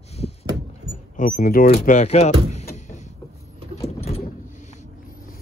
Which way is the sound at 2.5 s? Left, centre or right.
Left.